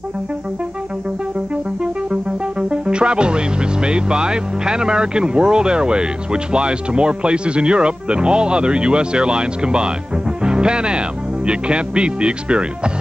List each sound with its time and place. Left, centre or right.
2.7 s speech: right